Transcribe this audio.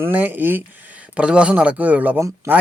അന്നേ ഈ പ്രതിഭാസം നടക്കുകയുള്ളൂ. അപ്പം.